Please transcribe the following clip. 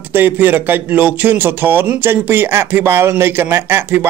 ផ្ទេរភារកិច្ចលោកឈឿនសុធនចេញពីអភិបាលនៃគណៈអភិបាល។